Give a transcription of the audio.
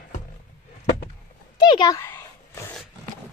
There you go.